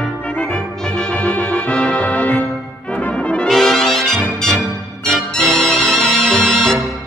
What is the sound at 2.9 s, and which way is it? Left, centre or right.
Brass instrument, centre.